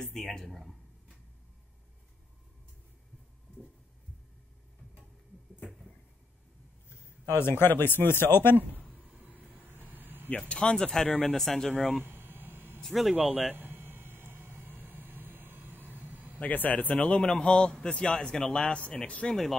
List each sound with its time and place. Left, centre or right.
0.0 s speech: centre
7.2 s speech: left
8.5 s a sound: right
10.5 s speech: centre
11.3 s speech: centre
12.0 s a sound: right
12.8 s speech: centre
13.1 s speech: right
13.6 s a sound: right
16.3 s speech: left
17.3 s speech: centre
19.2 s speech: centre